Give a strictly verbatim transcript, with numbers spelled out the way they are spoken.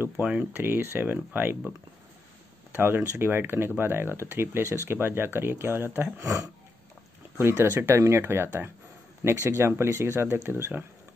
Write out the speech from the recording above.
Point three seven five thousand से divide करने के बाद आएगा, तो थ्री प्लेसेस के बाद जाकर ये क्या हो जाता है, पूरी तरह से टर्मिनेट हो जाता है। नेक्स्ट एग्जाम्पल इसी के साथ देखते हैं दूसरा।